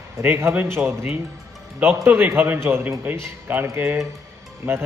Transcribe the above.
Rekhaben Chaudhary, doctor Rekhaben Chaudhary હું કહીશ, કારણ કે.